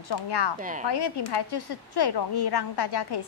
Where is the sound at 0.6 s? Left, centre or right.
Centre.